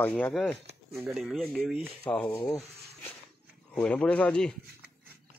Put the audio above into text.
آ گئیاں کہ؟ گڑی نہیں اگے وی۔ آہو۔ ہوئے نا پورے ساہ جی۔